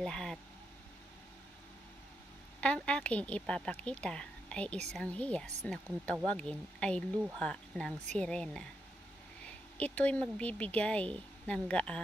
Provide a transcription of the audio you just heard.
Lahat. Ang aking ipapakita ay isang hiyas na kung tawagin ay luha ng sirena. Ito'y magbibigay ng gaan.